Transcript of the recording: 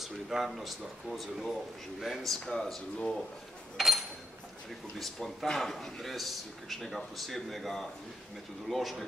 Solidarnost lahko zelo življenjska, zelo, rekel bi, spontana, brez kakšnega posebnega metodološkega.